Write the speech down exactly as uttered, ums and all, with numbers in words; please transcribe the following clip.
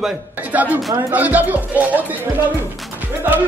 Interview, interview, ó ti. Interview. Interview.